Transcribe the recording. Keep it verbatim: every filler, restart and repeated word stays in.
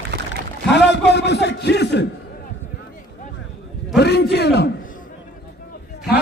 Talabgor bo'lsa kelsin. Birinchi e'lon.